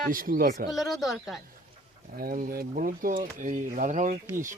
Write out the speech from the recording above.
School দরকার। স্কুলেরও দরকার। বলুন তো, এই রাধানগর কি?